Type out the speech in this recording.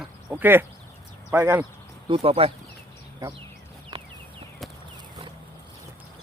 โอเค ไปกัน ดูต่อไป ครับ